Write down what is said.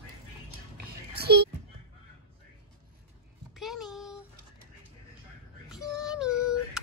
Penny. Penny.